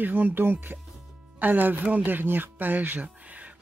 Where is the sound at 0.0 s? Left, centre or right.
Right.